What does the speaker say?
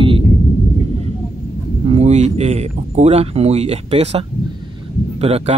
Muy oscura, muy espesa, pero acá.